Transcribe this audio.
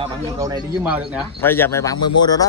Bạn mua đồ này đi với mơ được nè. Bây giờ mày bạn mày mua đồ đó.